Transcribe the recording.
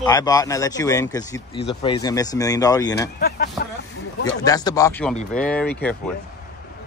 I bought and I let you in because he's afraid he's gonna miss $1 million unit. Yo, that's the box you want to be very careful with.